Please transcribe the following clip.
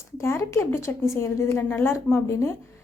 கேரட்டில் எப்படி சட்னி செய்கிறது, இதில் நல்லா இருக்குமா அப்படின்னு.